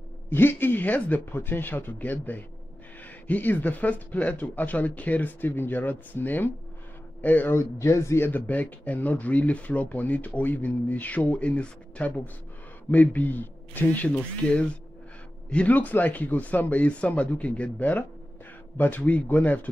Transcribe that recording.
He has the potential to get there. He is the first player to actually carry Steven Gerrard's name, jersey at the back, and not really flop on it or even show any type of maybe tension or scares. He looks like he's somebody who can get better, but we're gonna have to